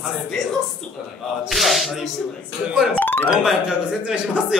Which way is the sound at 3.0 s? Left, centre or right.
Left.